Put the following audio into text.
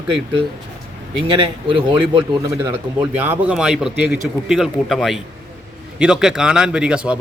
ഇട്ട് ഇങ്ങനെ ഒരു വോളിബോൾ ടൂർണമെൻറ്റ് നടക്കുമ്പോൾ വ്യാപകമായി, പ്രത്യേകിച്ച് കുട്ടികൾ കൂട്ടമായി ഇതൊക്കെ കാണാൻ വരിക.